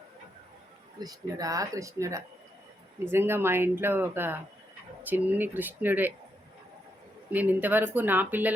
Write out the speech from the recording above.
కృష్ణుడా కృష్ణుడా, నిజంగా మా ఇంట్లో ఒక చిన్ని కృష్ణుడే. నేను ఇంతవరకు నా పిల్లల.